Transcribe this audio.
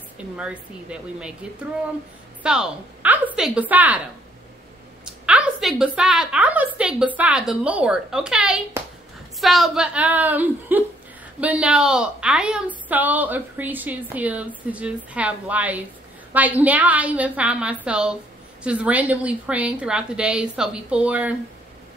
And mercy that we may get through them. So I'm gonna stick beside him. I'm gonna stick beside the Lord, okay? So, but no, I am so appreciative to just have life. Like now I even find myself just randomly praying throughout the day. So before,